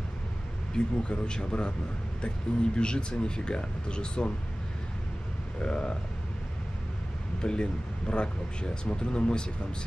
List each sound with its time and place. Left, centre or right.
0.7 s speech: left
5.6 s speech: left
7.4 s speech: left